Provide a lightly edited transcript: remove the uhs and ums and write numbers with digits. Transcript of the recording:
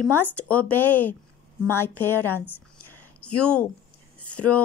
Must obey my parents. You throw.